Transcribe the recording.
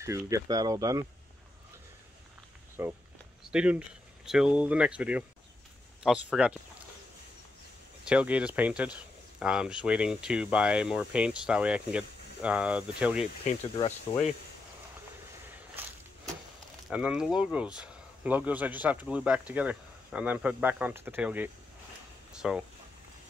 To get that all done. So stay tuned till the next video. Also forgot to, tailgate is painted. I'm just waiting to buy more paints, that way I can get the tailgate painted the rest of the way. And then the logos. Logos I just have to glue back together and then put back onto the tailgate. So.